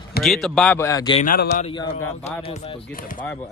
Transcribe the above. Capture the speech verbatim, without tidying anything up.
Get the Bible out, gang. Not a lot of y'all got Bibles, but get the Bible.